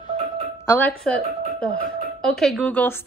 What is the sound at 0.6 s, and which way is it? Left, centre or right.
Speech, centre.